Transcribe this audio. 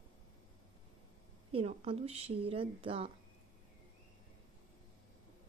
fino ad uscire da.